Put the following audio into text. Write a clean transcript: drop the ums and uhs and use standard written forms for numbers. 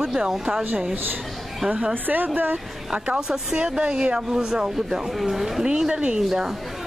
Algodão, tá, gente? Uhum, seda, a calça seda e a blusa algodão. Linda, linda.